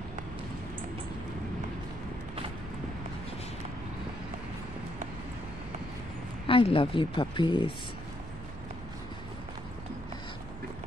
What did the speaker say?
I love you, puppies.